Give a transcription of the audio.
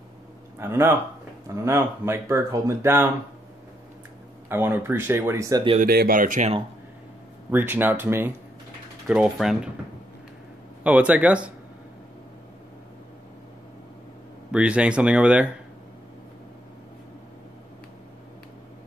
I don't know. I don't know. Mike Burke holding it down. I want to appreciate what he said the other day about our channel. Reaching out to me. Good old friend. Oh, what's that, Gus? Were you saying something over there?